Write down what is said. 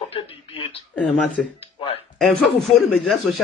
Ɔpɛ biribi adi. Mate. Why? Ɛmfa fufuo no megyina social.